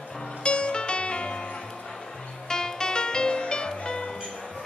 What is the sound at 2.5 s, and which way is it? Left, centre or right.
Music, left.